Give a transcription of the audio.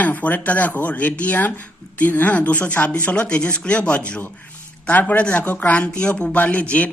ফোরেরটা দেখো রেডিয়াম 226 হলো তেজস্ক্রিয় বজ্র। তারপরে দেখো ক্রান্তীয় পূবালি জেট।